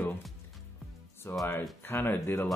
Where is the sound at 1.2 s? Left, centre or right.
Left.